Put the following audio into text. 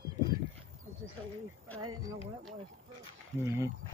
It's just a leaf, but I didn't know what it was at first. Mm-hmm.